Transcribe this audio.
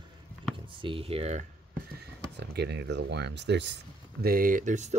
You can see here, so I'm getting into the worms. They're still